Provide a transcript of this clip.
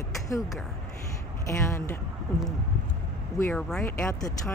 Cougar, and we are right at the time.